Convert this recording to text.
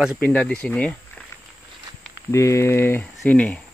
Kasih pindah di sini. Di sini.